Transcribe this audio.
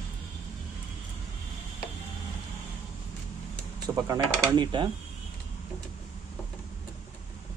So இப்போ connect பண்ணிட்டேன்.